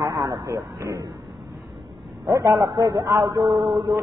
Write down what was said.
អានុភាព។ ហើយដល់ពេលវាឲ្យយូរយូរ។